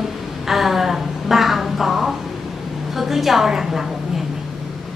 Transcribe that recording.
Ba ông có, thôi cứ cho rằng là 1.000 mét.